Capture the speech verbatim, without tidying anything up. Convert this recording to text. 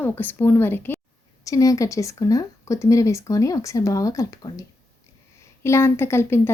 ఒక స్పూన్ వరకు చిన్నగా కట్ చేసుకున్న కొత్తిమీర వేసుకొని ఒకసారి బాగా కలుపుకోండి. ఇలా అంతా కలిపిన.